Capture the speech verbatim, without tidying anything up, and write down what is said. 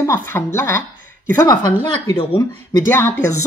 Van Laak. Die Firma Van Laak wiederum, mit der hat der